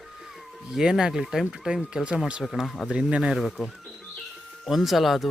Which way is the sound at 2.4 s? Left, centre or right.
Centre.